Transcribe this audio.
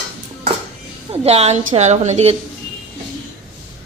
যা আনছে। আর ওখানে দিকে।